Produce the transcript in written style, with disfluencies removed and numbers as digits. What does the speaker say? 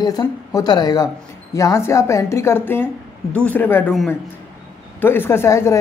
होता रहेगा। यहाँ से आप एंट्री करते हैं दूसरे बेडरूम में, तो इसका साइज़।